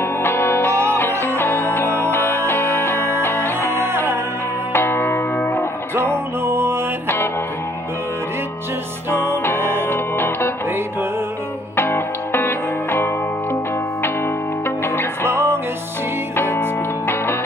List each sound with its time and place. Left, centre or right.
0.0 s music: left
3.9 s music: right
4.7 s music: left
6.4 s music: right
9.6 s music: right
9.8 s music: left
11.7 s music: left
15.2 s music: right